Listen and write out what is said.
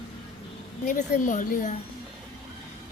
นี่เป็นสมอเรือ